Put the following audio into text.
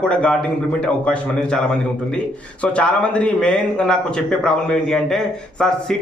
కూడా gardening improvement అవకాశం అనేది చాలా మందికి ఉంటుంది. సో చాలా మందిని మెయిన్ నాకు చెప్పే ప్రాబ్లం ఏంటి అంటే, సార్.